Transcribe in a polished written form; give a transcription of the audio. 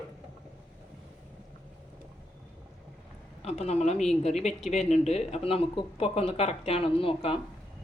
അപ്പോൾ നമ്മളെ മീൻകറി വറ്റി വരുന്നുണ്ട്. അപ്പോൾ നമുക്ക് ഉപ്പൊക്കെ ഒന്ന് കറക്റ്റാണെന്ന് നോക്കാം.